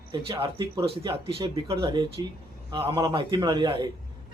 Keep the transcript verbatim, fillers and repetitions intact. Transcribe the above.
त्यांची आर्थिक परिस्थिती अतिशय बिकट झाल्याची अ, आम्हाला माहिती मिळाली आहे.